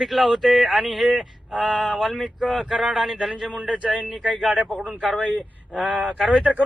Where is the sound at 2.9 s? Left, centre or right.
Centre.